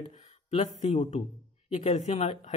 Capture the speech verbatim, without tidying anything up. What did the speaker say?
Plus C O two. ये calcium.